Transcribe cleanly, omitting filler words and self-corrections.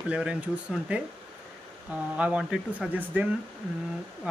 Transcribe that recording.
ఎవరైనా చూస్తుంటే I wanted to suggest them.